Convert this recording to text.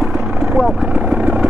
Well,